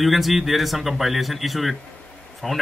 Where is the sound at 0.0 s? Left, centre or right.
Centre.